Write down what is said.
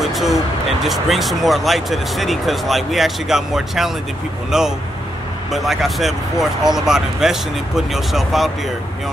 It too, and just bring some more light to the city, because like we actually got more talent than people know. But like I said before, it's all about investing and putting yourself out there. You know what